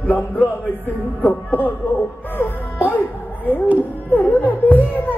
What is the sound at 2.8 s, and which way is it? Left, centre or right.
Music, left.